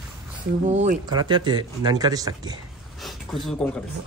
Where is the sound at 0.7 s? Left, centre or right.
Centre.